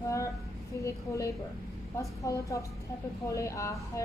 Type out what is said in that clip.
Physical labor. White-collar jobs typically are higher.